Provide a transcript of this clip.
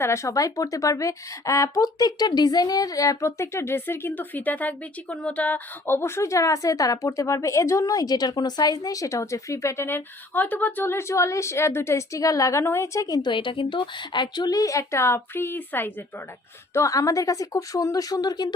তারা সবাই পড়তে পারবে। প্রত্যেকটা ডিজাইনের, প্রত্যেকটা ড্রেসের কিন্তু ফিতা থাকবে, চিকন মোটা অবশ্যই যারা আছে তারা পড়তে পারবে। এজন্যই যেটার কোনো সাইজ নেই সেটা হচ্ছে ফ্রি প্যাটার্নের। হয়তো বা 40 44 দুইটা স্টিকার লাগানো হয়েছে, কিন্তু এটা কিন্তু অ্যাকচুয়ালি একটা ফ্রি সাইজের প্রোডাক্ট। তো আমাদের কাছে খুব সুন্দর সুন্দর কিন্তু।